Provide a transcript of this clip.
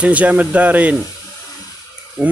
نجام الدارين.